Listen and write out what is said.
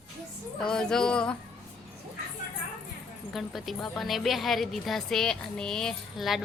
તો જો ગણપતિ બાપાને બેહારી દીધા છે અને લાડુ.